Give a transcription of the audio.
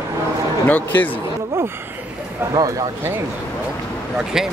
No kizzy. Hello. Bro, y'all came late, bro. Y'all came.